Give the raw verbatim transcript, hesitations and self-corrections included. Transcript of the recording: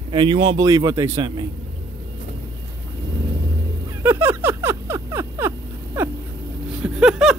And you won't believe what they sent me.